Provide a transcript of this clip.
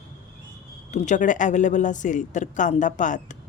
तुमच्याकडे अवेलेबल असेल तर कांदा पात.